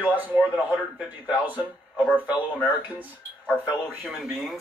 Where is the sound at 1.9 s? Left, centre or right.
Centre.